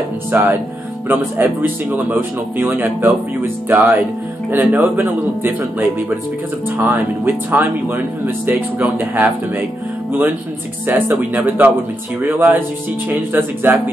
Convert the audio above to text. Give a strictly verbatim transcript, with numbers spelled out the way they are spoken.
Inside, but almost every single emotional feeling I felt for you has died. And I know I've been a little different lately, but it's because of time, and with time we learn from the mistakes we're going to have to make. We learn from success that we never thought would materialize. You see, change does exactly